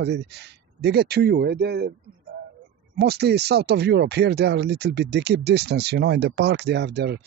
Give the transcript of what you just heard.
They get to you. Mostly south of Europe. Here they are a little bit, they keep distance, you know. In the park they have their